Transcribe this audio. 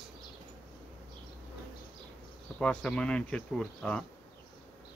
Să poată să mănânce turta.